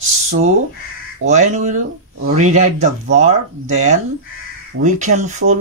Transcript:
So when we rewrite the verb, then we can follow.